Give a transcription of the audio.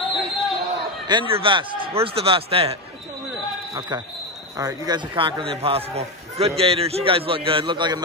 And your vest. Where's the vest at? It's over there. Okay. All right, you guys are conquering the impossible. Good Gators. You guys look good. Look like a